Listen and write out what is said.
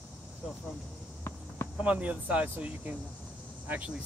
So come on the other side so you can actually.